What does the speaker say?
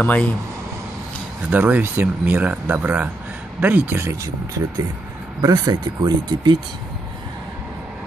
Мои. Здоровья всем, мира, добра. Дарите женщинам цветы. Бросайте курить и пить.